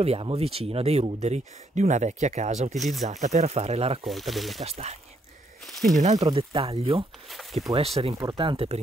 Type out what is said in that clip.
Troviamo vicino a dei ruderi di una vecchia casa utilizzata per fare la raccolta delle castagne. Quindi un altro dettaglio che può essere importante per